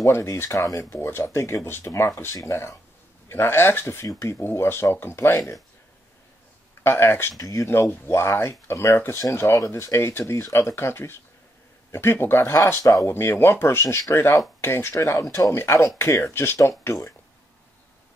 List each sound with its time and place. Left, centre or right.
0.0 s speech: left
3.3 s speech: left
4.5 s speech: left
6.8 s speech: left
7.3 s speech: left
8.1 s speech: left